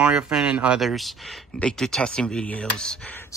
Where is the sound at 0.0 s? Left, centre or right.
Centre.